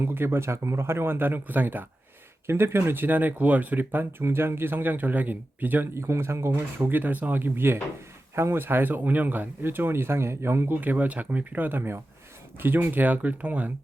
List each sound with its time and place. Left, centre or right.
0.0 s speech: right
10.8 s speech: right